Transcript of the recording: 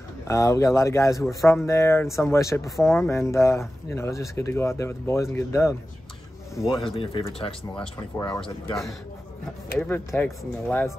We got a lot of guys who are from there in some way, shape, or form, and it's just good to go out there with the boys and get it done. What has been your favorite text in the last 24 hours that you've gotten? My favorite text in the last